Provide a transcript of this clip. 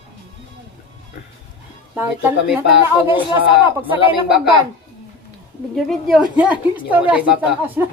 Dito kami patungo sa maraming baka. Video-video niya. Istorya sa baka.